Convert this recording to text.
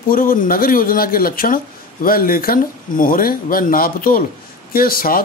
पूर्व नगर योजना के लक्षण व लेखन, मोहरें व नापतोल के साथ।